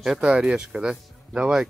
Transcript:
Это орешка, да? Давай.